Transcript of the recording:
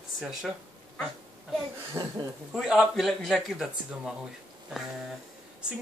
Siyaşo. Geldim. Huy, a vilakirdati doma, huy. Si.